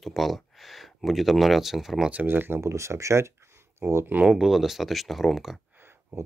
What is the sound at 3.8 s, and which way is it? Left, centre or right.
Speech, right.